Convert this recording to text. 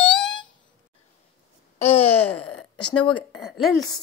شنو هو؟ لا.